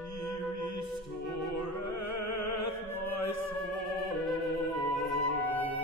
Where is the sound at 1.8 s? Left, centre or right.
Left.